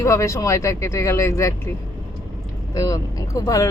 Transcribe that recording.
কীভাবে সময়টা কেটে গেল এক্স্যাক্টলি। তো খুব ভালো।